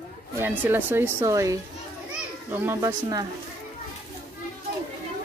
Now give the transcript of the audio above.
Ayan sila Soy Soy. Lumabas na.